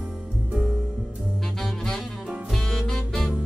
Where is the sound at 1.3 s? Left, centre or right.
Centre.